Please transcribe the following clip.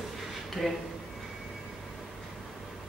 3.